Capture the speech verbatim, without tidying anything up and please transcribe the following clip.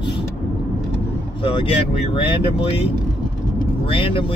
So again, we randomly, randomly.